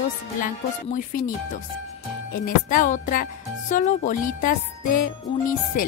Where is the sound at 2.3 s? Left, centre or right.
Left.